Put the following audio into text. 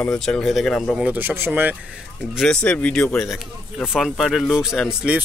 আমাদের চ্যানেল হয়ে থাকেন, আমরা মূলত সবসময় ড্রেসের ভিডিও করে থাকি। এটা ফ্রন্ট পার্টের looks and sleeves.